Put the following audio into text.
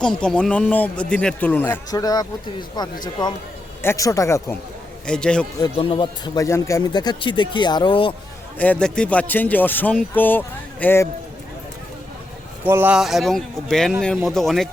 কম কম অন্য অন্য দিনের তুলনায়। 100 টাকা প্রতি পিস, পার পিসে কম। 100 টাকা কম। এই যাই হোক, ধন্যবাদ ভাইজানকে। আমি দেখাচ্ছি, দেখি আরও দেখতেই পাচ্ছেন যে অসংখ্য কলা এবং ব্যানের মধ্যে অনেক।